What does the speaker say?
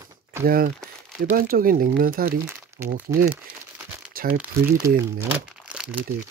그냥 일반적인 냉면 사리 굉장히 잘 분리되어 있네요. 분리되어.